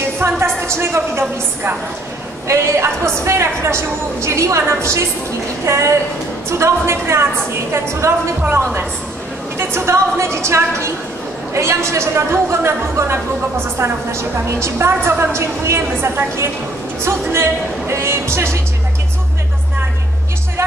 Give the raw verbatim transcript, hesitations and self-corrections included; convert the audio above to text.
Fantastycznego widowiska. Atmosfera, która się udzieliła nam wszystkim i te cudowne kreacje, i ten cudowny polonez, i te cudowne dzieciaki. Ja myślę, że na długo, na długo, na długo pozostaną w naszej pamięci. Bardzo Wam dziękujemy za takie cudne przeżycie, takie cudne doznanie. Jeszcze raz.